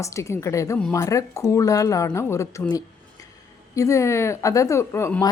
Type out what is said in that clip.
பிளாஸ்டிக்கும் கிடையாது, மரக்கூழால் ஆன ஒரு துணி இது. அதாவது.